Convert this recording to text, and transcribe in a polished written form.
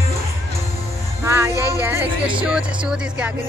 हाँ यही है, इसके शूज इसके आगे।